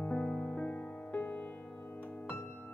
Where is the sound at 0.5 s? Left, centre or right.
Left.